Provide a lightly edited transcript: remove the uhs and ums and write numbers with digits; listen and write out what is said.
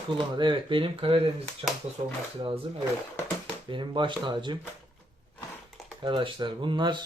Kullanır. Evet, benim Karadeniz çantası olması lazım. Evet. Benim baş tacım. Arkadaşlar bunlar.